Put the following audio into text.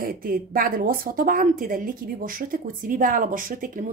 بعد الوصفة طبعا تدلكي بيه بشرتك وتسيبيه بقى على بشرتك لمدة.